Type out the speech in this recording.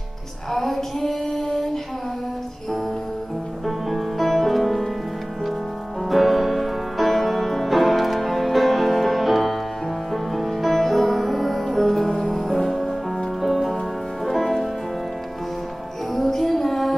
'Cause I can't have you. You can.